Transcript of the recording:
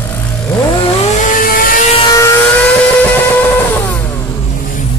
(no speech)